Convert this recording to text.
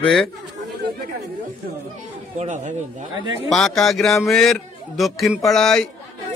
পাকা গ্রামের দক্ষিণ পাড়ায়।